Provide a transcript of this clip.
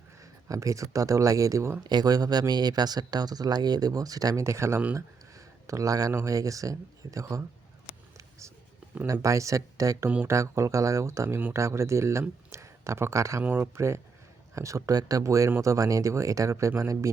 আর ভেতরটাতেও লাগিয়ে দিব। একইভাবে আমি এই পাশেরটাও তো লাগিয়ে দেবো, সেটা আমি দেখালাম না। তো লাগানো হয়ে গেছে। দেখো, মানে বাইশ সাইডটা একটু মোটা কলকা লাগাবো, তো আমি মোটা করে দিয়ে দিলাম। তারপর কাঠামোর উপরে আমি ছোট্ট একটা বইয়ের মতো বানিয়ে দিব, এটার উপরে মানে।